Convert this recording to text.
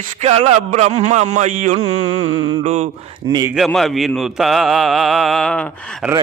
నిష్కళ బ్రహ్మమయుండు నిగమ వినుత.